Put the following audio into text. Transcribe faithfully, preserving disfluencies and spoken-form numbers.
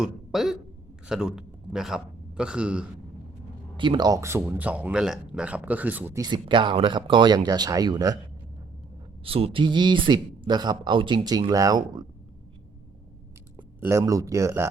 ดปึ๊กสะดุดนะครับ ก็คือ ที่มันออก ศูนย์ สอง นั่นแหละนะครับ ก็คือสูตรที่ สิบเก้า นะครับ ก็ยังจะใช้อยู่นะ สูตรที่ ยี่สิบ นะครับ เอาจริง ๆ แล้ว เริ่มหลุดเยอะแล้ว